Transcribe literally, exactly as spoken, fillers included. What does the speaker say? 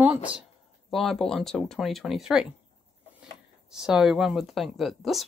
Want viable until twenty twenty-three. So one would think that this